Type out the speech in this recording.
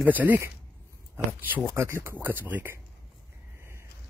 كذبات عليك راه تسوقات لك وكتبغيك.